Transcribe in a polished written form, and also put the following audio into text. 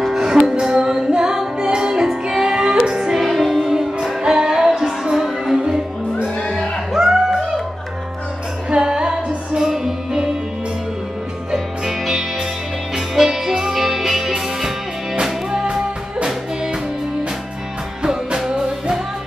Although nothing is guaranteed, I just want you with me. I just want you with me. Oh, don't you go away with me. Although nothing.